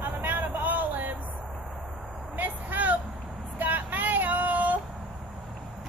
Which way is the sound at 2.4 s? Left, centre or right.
Right.